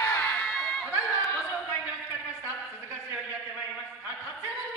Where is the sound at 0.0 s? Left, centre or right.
Left.